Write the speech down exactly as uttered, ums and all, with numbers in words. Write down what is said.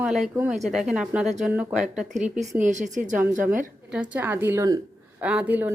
আলাইকুম। এই যে দেখেন, আপনাদের জন্য কয়েকটা থ্রি পিস নিয়ে এসেছি জমজমের। এটা হচ্ছে আদিলন আদিলন।